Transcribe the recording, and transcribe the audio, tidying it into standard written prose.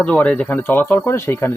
জোয়ারে যেখানে চলাচল করে সেইখানে।